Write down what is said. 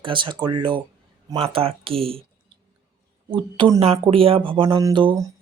জিজ্ঞাসা করিল, মাতা কে? উত্তর না করিয়া ভবানন্দ।